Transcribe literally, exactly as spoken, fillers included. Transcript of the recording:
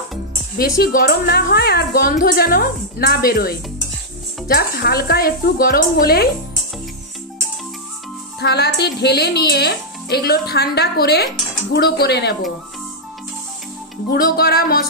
বেশি গরম না হয় আর গন্ধ যেন না বেরোয়, জাস্ট হালকা একটু গরম হলেই থালাতে ঢেলে নিয়ে এগুলো ঠান্ডা করে গুঁড়ো করে নেব। গুঁড়ো করা মশলা।